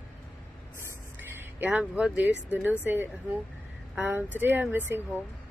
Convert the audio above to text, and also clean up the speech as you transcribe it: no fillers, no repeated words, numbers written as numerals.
यहाँ बहुत देर दिनों से हूँ। Today I am missing home.